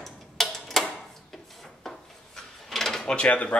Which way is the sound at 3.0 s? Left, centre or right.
Left.